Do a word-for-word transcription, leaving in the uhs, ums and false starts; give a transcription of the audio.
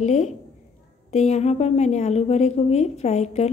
ले। तो यहाँ पर मैंने आलू बड़े को भी फ्राई कर।